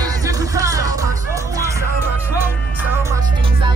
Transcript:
So much, so much, so much things I.